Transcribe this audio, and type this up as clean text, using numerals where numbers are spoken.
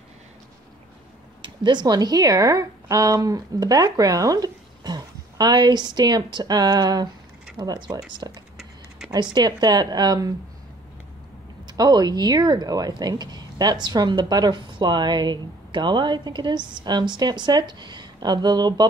This one here, the background, I stamped, oh, that's why it's stuck. I stamped that, oh, a year ago, I think. That's from the Butterfly Gala, I think it is, stamp set. The little